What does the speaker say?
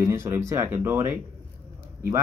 Sɔrɔ, i bɛ se ka kɛ dɔ wɛrɛ ye. I b'a.